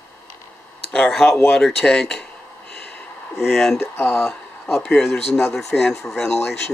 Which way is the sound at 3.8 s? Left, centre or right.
Left.